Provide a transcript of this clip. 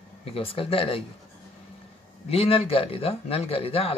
ميجا باسكال ده قليل. ليه نلجأ لده؟ نلجأ لده.